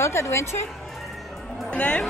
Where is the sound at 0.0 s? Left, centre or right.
Left.